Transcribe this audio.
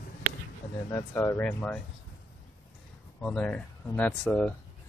And then that's how I ran my on there. And that's a